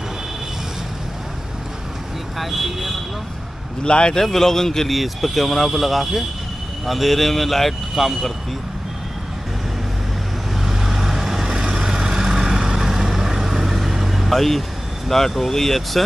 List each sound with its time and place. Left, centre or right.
2.3 s speech: centre
3.8 s speech: left
4.2 s speech: centre
4.8 s speech: centre
10.6 s vehicle: centre
14.3 s speech: centre